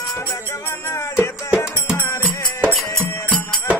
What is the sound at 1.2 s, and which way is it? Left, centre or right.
Music, left.